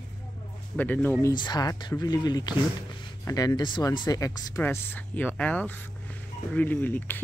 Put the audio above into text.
But the Nomi's hat, really, really cute. And then this one say Express Your Elf. Really, really cute.